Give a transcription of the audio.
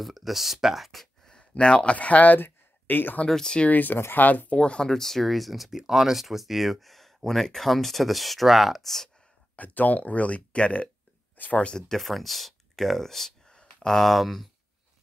The spec. Now, I've had 800 series and I've had 400 series, and to be honest with you, when it comes to the Strats, I don't really get it as far as the difference goes.